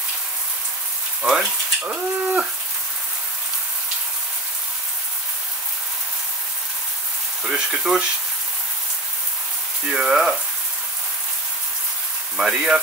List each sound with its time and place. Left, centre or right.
1.2 s speech: centre
1.8 s bird: centre
7.4 s speech: centre
9.8 s speech: centre
12.4 s speech: centre